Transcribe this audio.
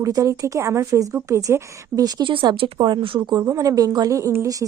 20 তারিখ থেকে আমার ফেসবুক পেজে বেশ কিছু সাবজেক্ট পড়ানো শুরু করব, মানে বেঙ্গলি, ইংলিশ,